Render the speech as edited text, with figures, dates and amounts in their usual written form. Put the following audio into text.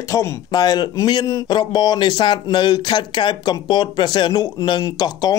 ធំដែលមានរបរនេសាទនៅខេត្តកែប កំពត ព្រះសីហនុ និងកោះកុង។